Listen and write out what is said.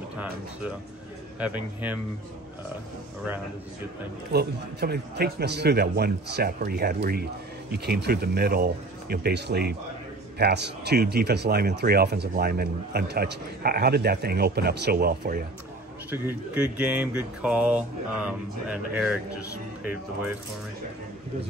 To time. So having him around is a good thing. Well, tell me, take us through that one sack where you had where you came through the middle, basically past two defensive linemen, three offensive linemen untouched. How did that thing open up so well for you? Just a good game, good call, and Eric just paved the way for me.